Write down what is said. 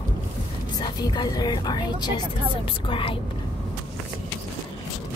So if you guys are in RHS, then subscribe.